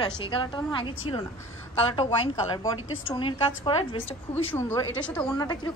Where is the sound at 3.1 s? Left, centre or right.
Centre.